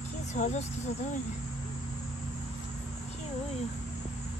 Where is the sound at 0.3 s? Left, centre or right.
Left.